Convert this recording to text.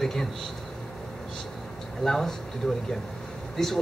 Again. Allow us to do it again. This will.